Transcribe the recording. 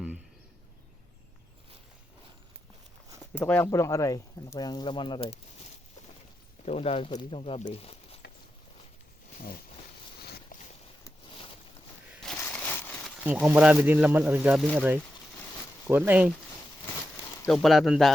Ito kaya ang pulang aray. Ano kaya ang laman aray? Ito ang dami pa dito ang gabi. Oh. Mukhang marami din laman aray gabing aray. Kuwan eh. Ito ang palatandaan.